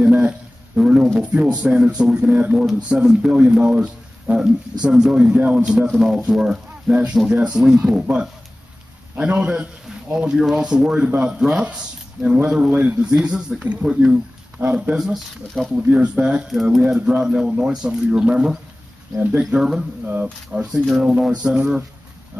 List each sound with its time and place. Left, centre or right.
0.0 s a sound: centre
1.3 s speech: centre
15.7 s speech: centre